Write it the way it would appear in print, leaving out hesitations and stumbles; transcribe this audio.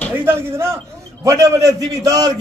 خریدݨ کیتے نا، وݙے وݙے زمیندار۔